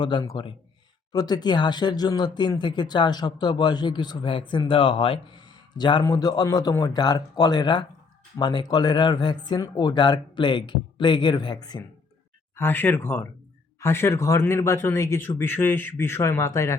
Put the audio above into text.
প্রদান করে। প্রতিটি হাঁসের জন্য 3 থেকে 4 সপ্তাহ বয়সে কিছু ভ্যাকসিন দেওয়া হয়, যার মধ্যে অন্যতম ডার্ক কলেরা মানে কলেরার ভ্যাকসিন ও ডার্ক প্লেগ, প্লেগের ভ্যাকসিন। হাঁসের ঘর। হাঁসের ঘর নির্বাচনে কিছু বিশেষ বিষয় মাথায় রাখতে।